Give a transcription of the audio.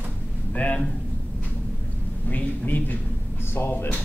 Then we need to solve it.